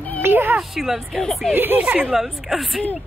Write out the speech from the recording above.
Yeah. She loves Kelsey. She loves Kelsey.